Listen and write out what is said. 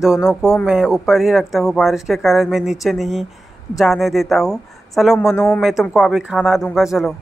दोनों को मैं ऊपर ही रखता हूँ, बारिश के कारण मैं नीचे नहीं जाने देता हूँ। चलो मोनू, मैं तुमको अभी खाना दूंगा, चलो।